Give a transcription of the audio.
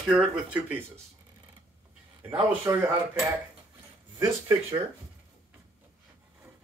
Secure it with two pieces. And now we'll show you how to pack this picture.